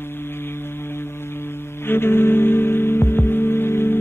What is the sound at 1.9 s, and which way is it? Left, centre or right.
Music, left.